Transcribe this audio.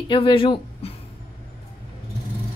Eu vejo.